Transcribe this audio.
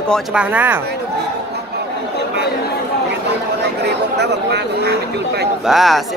កច្បាស់ណាស់បាទ។